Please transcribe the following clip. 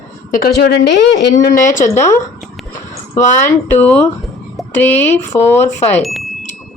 ఇక్కడ చూడండి ఎన్ని ఉన్నాయో చూద్దాం. 1 2 3 4 5.